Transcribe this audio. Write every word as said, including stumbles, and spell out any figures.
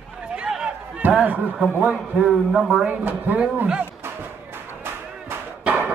Pass is complete to number eighty-two.